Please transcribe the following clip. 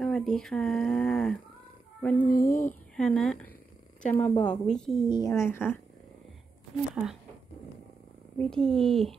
วัสดีค่ะ วันนี้ฮานะ จะมาบอกวิธีอะไรคะ นี่ค่ะ วิธี